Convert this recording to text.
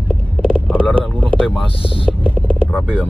Hablar de algunos temas rápidamente.